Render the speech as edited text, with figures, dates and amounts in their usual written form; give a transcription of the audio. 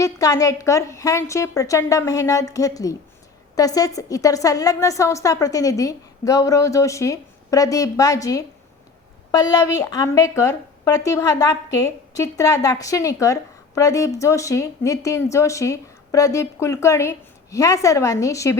कानेटकर ह्यांची प्रचंड मेहनत घेतली. तसेच इतर संलग्न संस्था प्रतिनिधी गौरव जोशी, प्रदीप बाजी, पल्लवी आंबेकर, प्रतिभा दापके, चित्रा दाक्षिणीकर, प्रदीप जोशी, नितीन जोशी, प्रदीप कुलकर्णी ह्या सर्वांनी शिबिर.